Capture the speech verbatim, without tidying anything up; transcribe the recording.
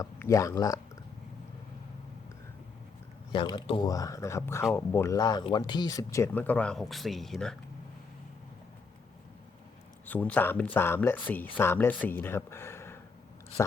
อย่างละ อย่างละตัวนะครับ เข้าบนล่างวันที่ สิบเจ็ด มกราคม หกสี่ นะ ศูนย์ สาม เป็น สาม และ สี่ สาม และ สี่ นะครับ